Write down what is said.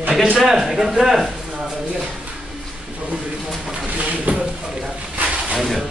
Hay que entrar, hay que entrar. Venga.